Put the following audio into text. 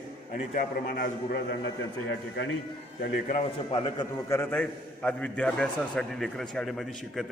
आणि त्याप्रमाणे आज गुरुराजांना त्यांचं ह्या ठिकाणी त्या लेकराचं पालकत्व करत आहेत. आज विद्याभ्यासासाठी लेकरं शाळेमध्ये शिकत.